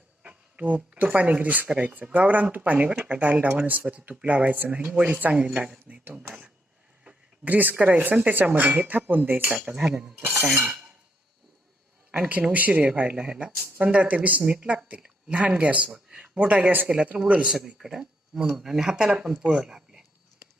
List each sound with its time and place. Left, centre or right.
0.2 s speech: centre
5.9 s speech: right
9.5 s speech: centre
10.2 s speech: right
10.5 s speech: centre
12.1 s speech: centre